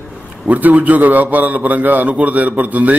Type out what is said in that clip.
వృత్తి ఉద్యోగ వ్యాపారాల పరంగా అనుకూలత ఏర్పడుతుంది.